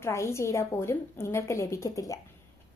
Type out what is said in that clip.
Try ചെയ്താൽ പോലും നിങ്ങൾക്ക് ലഭിക്കത്തില്ല.